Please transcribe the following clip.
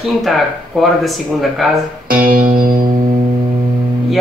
Quinta corda, segunda casa. E